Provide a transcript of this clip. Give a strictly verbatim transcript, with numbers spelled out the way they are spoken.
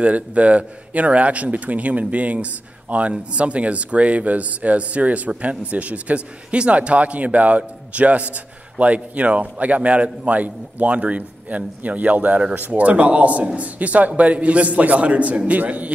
The, the interaction between human beings on something as grave as, as serious repentance issues, because he's not talking about just like, you know, I got mad at my laundry and, you know, yelled at it or swore. He's talking about all sins. He's talking, but he lists like a hundred sins, right?